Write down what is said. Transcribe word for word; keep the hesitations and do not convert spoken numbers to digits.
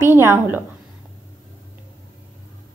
নেওয়া হলো।